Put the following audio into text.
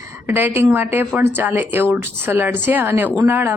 Dieting માટે પણ ચાલે એવું સલાડ છે અને ઉનાળા.